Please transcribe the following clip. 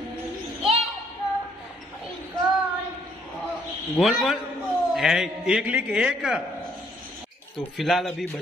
गोल गोल है, एक लिख एक। तो फिलहाल अभी।